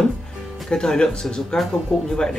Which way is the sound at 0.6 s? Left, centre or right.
Centre.